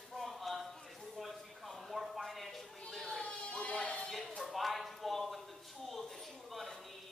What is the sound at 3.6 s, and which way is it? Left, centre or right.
Music, left.